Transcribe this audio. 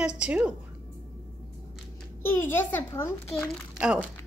Has two. He's just a pumpkin. Oh.